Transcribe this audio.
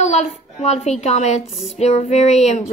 A lot of hate comments. They were very